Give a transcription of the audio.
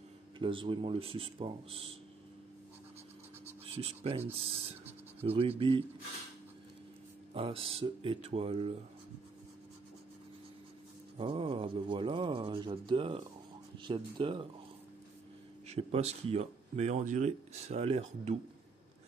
Je laisse vraiment le suspense. Suspense. Rubis. As, étoile. Ah, ben voilà, j'adore, j'adore. Je sais pas ce qu'il y a, mais on dirait ça a l'air doux.